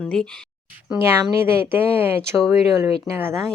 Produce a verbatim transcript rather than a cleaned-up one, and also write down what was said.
ఉంది. యామినిది అయితే చో వీడియోలు పెట్టినా కదా.